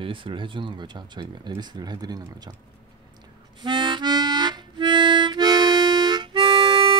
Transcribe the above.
AS를 해주는 거죠. 저희가 AS를 해드리는 거죠.